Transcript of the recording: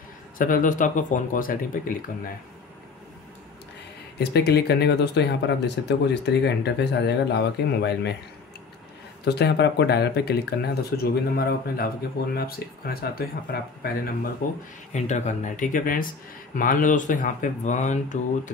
सबसे पहले दोस्तों आपको phone call setting पे क्लिक करना है। इस पर क्लिक करने का दोस्तों यहाँ पर आप देख सकते हो कुछ इस तरीके का इंटरफेस आ जाएगा लावा के मोबाइल में। दोस्तों यहाँ पर आपको डायलर पे क्लिक करना है। दोस्तों जो भी नंबर आप अपने लावा के फ़ोन में आप सेव करना चाहते हो यहाँ पर आपको पहले नंबर को एंटर करना है। ठीक है फ्रेंड्स, मान लो दोस्तों यहाँ पे 1 2 3।